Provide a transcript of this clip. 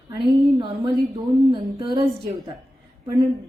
आणि नॉर्मली 2 नंतरच जेवतात, पण.